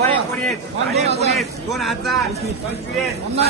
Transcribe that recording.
19, 19.5, 2000, 25.